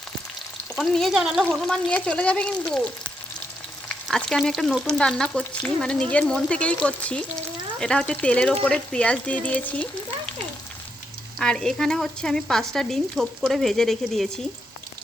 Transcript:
ওখানে নিয়ে যাও, নাহলে হনুমান নিয়ে চলে যাবে কিন্তু। আজকে আমি একটা নতুন রান্না করছি, মানে নিজের মন থেকেই করছি। এটা হচ্ছে তেলের ওপরে পেঁয়াজ দিয়ে দিয়েছি, আর এখানে হচ্ছে আমি 5টা ডিম থোপ করে ভেজে রেখে দিয়েছি।